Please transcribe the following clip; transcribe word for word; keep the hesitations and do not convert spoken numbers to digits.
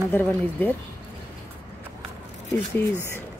Another one is there. This is.